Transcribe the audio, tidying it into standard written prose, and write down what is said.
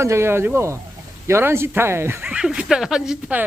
정해가지고 11시 타임, 그다음 1시 타임.